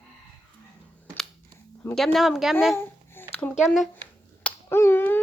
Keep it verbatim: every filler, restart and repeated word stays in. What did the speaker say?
หอมแก้มนะหอมแก้มนะ หอมแก้มนะ อืม